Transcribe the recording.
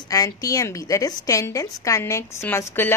And TMB, that is tendons connects muscular.